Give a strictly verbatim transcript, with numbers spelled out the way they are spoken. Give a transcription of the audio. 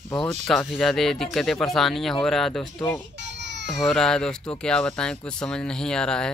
बहुत काफ़ी ज़्यादा दिक्कतें परेशानियाँ हो रहा है दोस्तों, हो रहा है दोस्तों, क्या बताएं, कुछ समझ नहीं आ रहा है।